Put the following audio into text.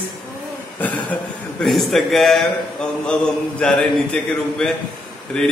Prince थक गया है। अब हम जा रहे हैं नीचे के रूम में। रेडी।